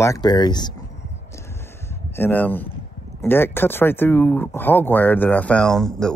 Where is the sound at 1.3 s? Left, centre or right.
Centre.